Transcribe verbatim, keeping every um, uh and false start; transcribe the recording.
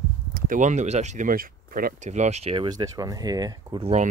The one that was actually the most productive last year was this one here called Ron.